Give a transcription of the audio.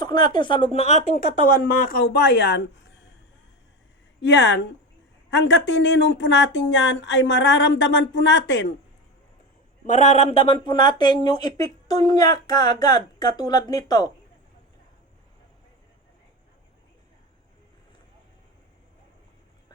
Natin sa loob ng ating katawan, mga kaubayan, yan, hanggat ininom po natin yan ay mararamdaman po natin. Mararamdaman po natin yung epekto niya kaagad, katulad nito.